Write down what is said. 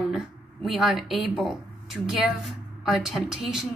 We are able to give our temptation.